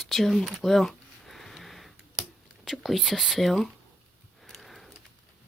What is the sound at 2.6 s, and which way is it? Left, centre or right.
Speech, centre.